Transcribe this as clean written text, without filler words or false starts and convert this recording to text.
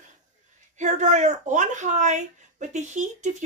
Hair dryer on high, but the heat, if you